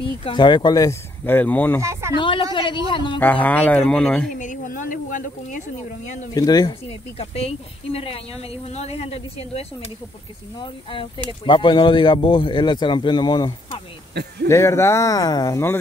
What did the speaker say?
¿Sabes cuál es? La del mono. No, lo que yo le dije, no me Ajá, la del mono, Y me dijo, no andes jugando con eso ni bromeando. Me ¿Quién te dijo? Si me pica Pey. Y me regañó, me dijo, no dejen de andar diciendo eso. Me dijo, porque si no, a usted le puede. Va, pues no lo digas vos, es el sarampión de mono. A ver. De verdad, no lo